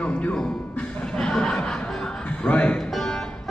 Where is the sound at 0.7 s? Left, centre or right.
Centre.